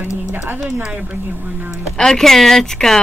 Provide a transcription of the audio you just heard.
The other night you're breaking one now. Okay, let's go.